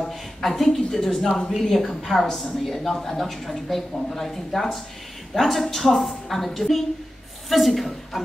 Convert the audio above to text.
I think there's not really a comparison, I'm not trying to make one, but I think that's a tough and a different physical.